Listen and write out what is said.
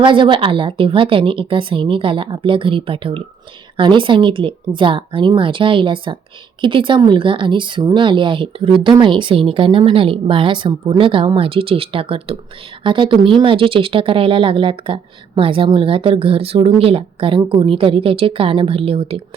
गावाजवळ आला तेव्हा त्याने एका सैनिकाला आपल्या घरी पाठवले आणि सांगितले, जा आणि माझ्या आईला सांग की तिचा मुलगा आणि सून आले आहेत. वृद्ध माई सैनिकांना म्हणाले, बाळा, संपूर्ण गाव माझी चेष्टा करतो. आता तुम्ही माझी चेष्टा करायला लागलात का? माझा मुलगा तर घर सोडून गेला, कारण कोणीतरी त्याचे कान भरले होते.